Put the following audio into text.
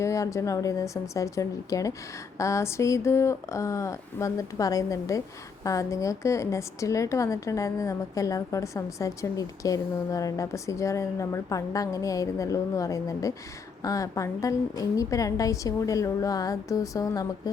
അർജുൻ അവിടെ ഇരുന്ന് സംസാരിച്ചുകൊണ്ടിരിക്കുകയാണ്. ശ്രീതു വന്നിട്ട് പറയുന്നുണ്ട്, നിങ്ങൾക്ക് നെസ്റ്റിലോട്ട് വന്നിട്ടുണ്ടായിരുന്നു, നമുക്ക് എല്ലാവർക്കും അവിടെ സംസാരിച്ചുകൊണ്ടിരിക്കുകയായിരുന്നു എന്ന് പറയുന്നുണ്ട്. അപ്പോൾ സിജോ പറയുന്നത് നമ്മൾ പണ്ട് അങ്ങനെയായിരുന്നല്ലോ എന്ന് പറയുന്നുണ്ട്. പണ്ട് ഇനിയിപ്പോൾ രണ്ടാഴ്ചയും കൂടിയല്ലേ ഉള്ളൂ, ആ ദിവസവും നമുക്ക്.